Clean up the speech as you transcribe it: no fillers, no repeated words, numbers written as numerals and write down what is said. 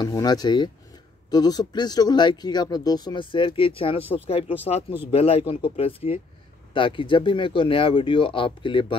होना चाहिए। तो दोस्तों प्लीज़ को लाइक कीजिएगा, अपने दोस्तों में शेयर कीजिए, चैनल सब्सक्राइब करो, साथ में उस बेल आइकन को प्रेस कीजिए ताकि जब भी मैं कोई नया वीडियो आपके लिए।